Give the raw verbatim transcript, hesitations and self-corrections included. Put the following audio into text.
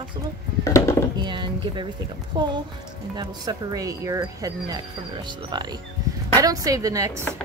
Possible, and give everything a pull, and that'll separate your head and neck from the rest of the body. I don't save the necks.